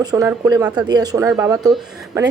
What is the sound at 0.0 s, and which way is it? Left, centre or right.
A woman's voice, centre.